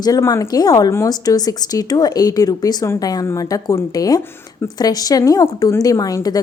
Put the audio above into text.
గింజలు మనకి almost 60 to 80 rupees ఉంటాయి అన్నమాట కొంటే. ఫ్రెష్ అని ఒకటి ఉంది మా ఇంటి దగ్గర.